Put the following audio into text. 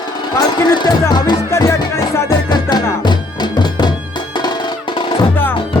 पालखी नृत्याचा आविष्कार या ठिकाणी सादर करताना स्वतः.